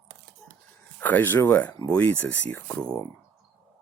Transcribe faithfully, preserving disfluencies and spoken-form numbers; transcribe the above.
Хай живе, боїться всіх кругом.